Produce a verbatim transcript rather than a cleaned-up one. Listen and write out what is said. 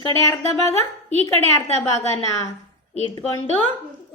ಕಡೆ ಅರ್ಧ ಭಾಗ, ಈ ಕಡೆ ಅರ್ಧ ಭಾಗನ ಇಟ್ಕೊಂಡು.